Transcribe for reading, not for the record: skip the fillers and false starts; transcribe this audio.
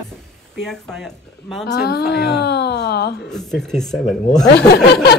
Bergfire, mountain fire. 57.